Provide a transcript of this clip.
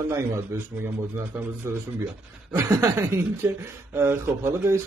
نیومد بهشون بگم بازی نکنم، بذار صداشون بیاد. اینکه خب حالا بهشون.